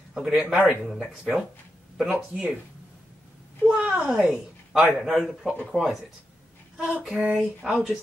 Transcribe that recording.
I'm going to get married in the next film, but not to you. Why? I don't know, the plot requires it. Okay, I'll just